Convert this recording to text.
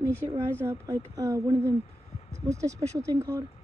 Makes it rise up like one of them. What's that special thing called?